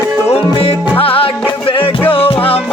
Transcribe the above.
তুমি থাকবে গো।